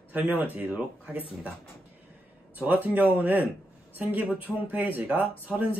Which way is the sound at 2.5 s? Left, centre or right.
Right.